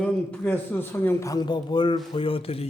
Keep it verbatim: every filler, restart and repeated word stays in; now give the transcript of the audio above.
프레스 성형 방법을 보여드리겠습니다.